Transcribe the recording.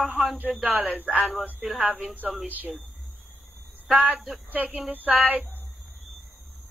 $400 and was still having some issues. Start taking the side.